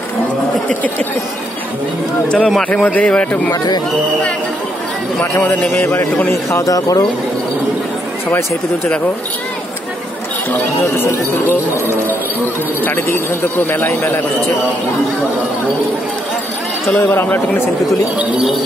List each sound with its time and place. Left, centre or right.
0.7 s speech: centre
2.2 s a man's voice: centre
2.7 s a man's voice: centre
5.8 s speech: left
6.5 s speech: left
12.8 s speech: left
17.0 s speech: left